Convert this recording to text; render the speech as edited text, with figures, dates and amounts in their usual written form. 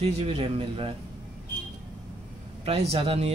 3 GB RAM मिल रहा है। Price ज़्यादा नहीं है।